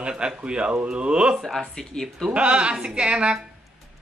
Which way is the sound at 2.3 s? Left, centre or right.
Right.